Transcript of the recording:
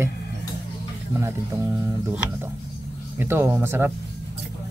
Tikman natin tong dulo na to. Ito, masarap.